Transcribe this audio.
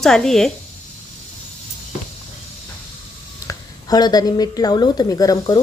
आली आहे. हळद आणि मीठ लावलं होतं मी गरम करून.